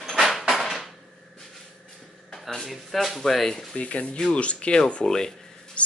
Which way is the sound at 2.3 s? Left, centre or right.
Centre.